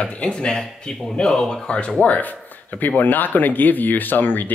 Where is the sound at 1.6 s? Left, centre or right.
Centre.